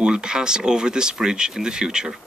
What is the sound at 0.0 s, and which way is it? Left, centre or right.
Speech, centre.